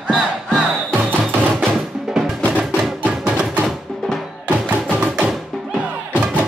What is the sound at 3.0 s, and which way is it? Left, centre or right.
Music, right.